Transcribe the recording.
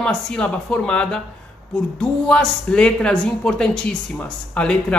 Uma sílaba formada por duas letras importantíssimas, a letra